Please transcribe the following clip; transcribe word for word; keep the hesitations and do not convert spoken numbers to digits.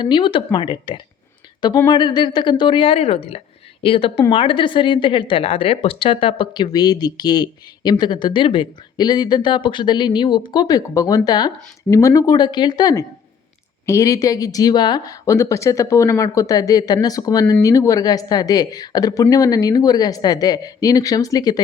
ನೀವು ತಪ್ಪು ಮಾಡಿರ್ತೀರ. ತಪ್ಪು ಮಾಡಿರ್ದಿರ್ತಕ್ಕಂಥವ್ರು ಯಾರಿರೋದಿಲ್ಲ. ಈಗ ತಪ್ಪು ಮಾಡಿದ್ರೆ ಸರಿ ಅಂತ ಹೇಳ್ತಾ ಇಲ್ಲ, ಆದರೆ ಪಶ್ಚಾತ್ತಾಪಕ್ಕೆ ವೇದಿಕೆ ಎಂಬತಕ್ಕಂಥದ್ದು ಇರಬೇಕು. ಇಲ್ಲದಿದ್ದಂತಹ ಪಕ್ಷದಲ್ಲಿ ನೀವು ಒಪ್ಕೋಬೇಕು, ಭಗವಂತ ನಿಮ್ಮನ್ನು ಕೂಡ ಕೇಳ್ತಾನೆ. ಈ ರೀತಿಯಾಗಿ ಜೀವ ಒಂದು ಪಶ್ಚಾತ್ತಾಪವನ್ನು ಮಾಡ್ಕೋತಾ ಇದೆ, ತನ್ನ ಸುಖವನ್ನು ನಿನಗೆ ವರ್ಗಾಯಿಸ್ತಾ ಇದೆ, ಅದ್ರ ಪುಣ್ಯವನ್ನು ನಿನಗೆ ವರ್ಗಾಯಿಸ್ತಾ ಇದೆ, ನೀನು ಕ್ಷಮಿಸ್ಲಿಕ್ಕೆ.